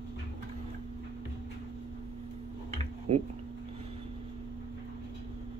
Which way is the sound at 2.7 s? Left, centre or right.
Centre.